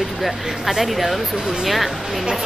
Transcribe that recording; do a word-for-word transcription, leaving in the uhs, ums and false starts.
Juga katanya di dalam suhunya minus.